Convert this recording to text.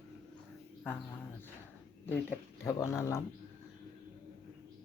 আর দুইটা পিঠা বানালাম।